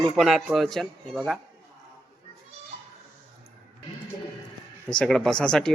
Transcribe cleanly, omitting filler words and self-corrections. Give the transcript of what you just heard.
पण आहे प्रवचन. हे बघा, हे सगळं बसासाठी.